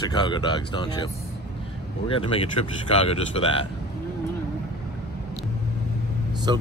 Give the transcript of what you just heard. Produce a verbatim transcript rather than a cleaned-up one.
Chicago dogs, don't you? Yes. Well, we're going to have to make a trip to Chicago just for that. Mm-hmm. So.